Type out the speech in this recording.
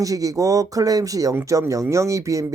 형식이고 클레임 시 0.002 BNB.